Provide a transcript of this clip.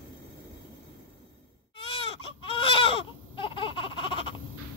(no speech)